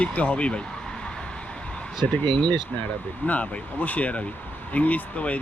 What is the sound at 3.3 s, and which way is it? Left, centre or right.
Speech, left.